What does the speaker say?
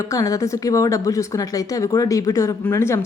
యొక్క అన్నదాత సుఖీభవ డబ్బులు చూసుకున్నట్లయితే అవి కూడా డీబీటీ రూపంలోనే జమ.